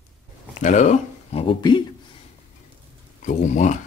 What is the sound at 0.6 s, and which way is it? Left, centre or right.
Speech, left.